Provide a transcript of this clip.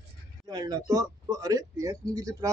हाडला तो तो अरे हें तुमकां कितें त्रास.